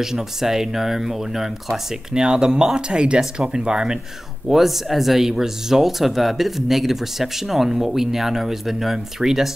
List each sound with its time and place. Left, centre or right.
0.0 s speech: centre
4.5 s speech: centre